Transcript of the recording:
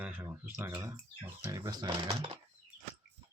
చూస్తున్నారు కదా, మొత్తం వేపేస్తున్నాను కనుక.